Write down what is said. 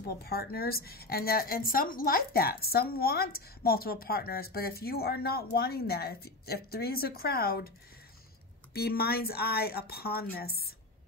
Partners, and some like that. Some want multiple partners, but if you are not wanting that, if three is a crowd, be mind's eye upon this.